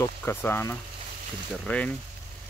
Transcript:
Toccasana per i terreni.